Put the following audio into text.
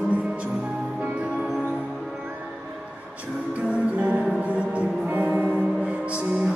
的狀態。長街越行越甜蜜，是。